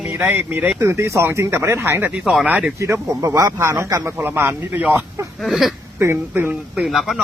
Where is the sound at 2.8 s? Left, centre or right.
Right.